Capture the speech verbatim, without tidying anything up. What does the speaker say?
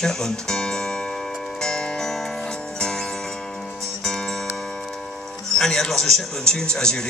Shetland. And he had lots of Shetland tunes, as you'd